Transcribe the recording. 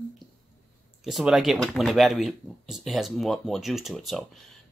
This is what I get when the battery has more juice to it. So.